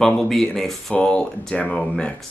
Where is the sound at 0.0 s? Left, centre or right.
Centre.